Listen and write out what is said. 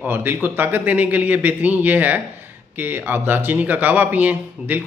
और दिल को ताकत देने के लिए बेहतरीन ये है कि आप दालचीनी का कावा पिएँ। दिल।